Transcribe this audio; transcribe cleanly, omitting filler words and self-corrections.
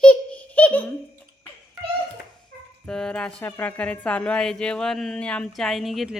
तर अशा प्रकारे चालू आहे जेवण आणि आमच्या आईने घेतले.